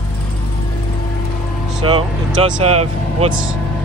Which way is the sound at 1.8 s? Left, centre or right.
Centre.